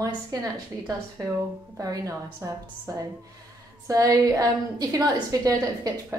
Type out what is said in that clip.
My skin actually does feel very nice, I have to say. So if you like this video, don't forget to press